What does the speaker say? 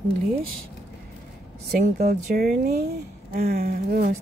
English. Single journey. No.